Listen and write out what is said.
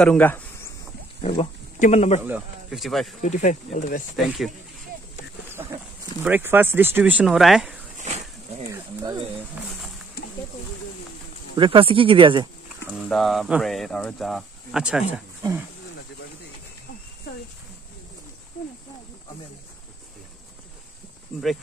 Karunga. Kiman number? 55. 55. All the best. Thank you. Breakfast distribution ho raha hai. Breakfast ki ki di ase? Anda, bread, aru cha. Acha, acha.